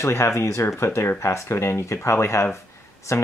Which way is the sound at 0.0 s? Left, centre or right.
Left.